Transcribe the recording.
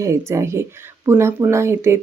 घ्यायचे आहे. पुन्हा पुन्हा इथे.